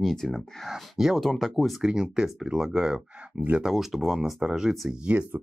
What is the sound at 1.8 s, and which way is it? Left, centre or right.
Speech, centre.